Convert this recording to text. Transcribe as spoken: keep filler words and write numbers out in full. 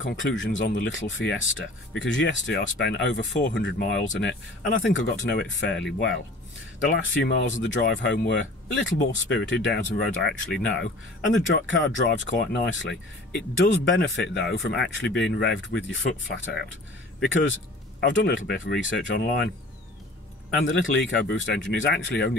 Conclusions on the little Fiesta, because yesterday I spent over four hundred miles in it and I think I got to know it fairly well. The last few miles of the drive home were a little more spirited down some roads I actually know, and the car drives quite nicely. It does benefit though from actually being revved with your foot flat out, because I've done a little bit of research online and the little EcoBoost engine is actually only